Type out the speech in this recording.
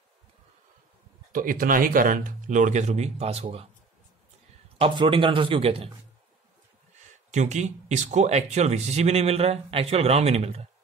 तो इतना ही current load के थ्रू भी पास होगा। अब floating current source क्यों कहते हैं? क्योंकि इसको एक्चुअल वीसीसी भी नहीं मिल रहा है, एक्चुअल ग्राउंड भी नहीं मिल रहा है।